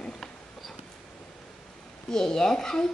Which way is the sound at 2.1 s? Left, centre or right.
Centre.